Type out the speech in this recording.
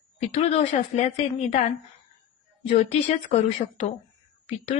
पितृदोष असल्याचे निदान ज्योतिषच करू शकतो. पितृ.